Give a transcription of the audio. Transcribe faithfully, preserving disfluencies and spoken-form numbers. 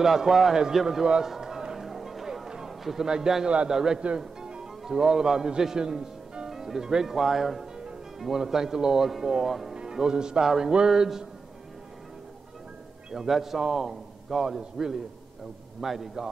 That our choir has given to us, Sister McDaniel, our director, to all of our musicians, to this great choir. We want to thank the Lord for those inspiring words of that song, God is really a mighty God.